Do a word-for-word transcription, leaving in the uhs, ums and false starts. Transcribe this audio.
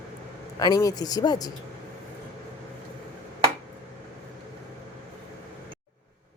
आणि मेथीची भाजी.